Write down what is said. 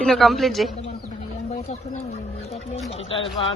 నువ్వు కంప్లీట్ చేయి.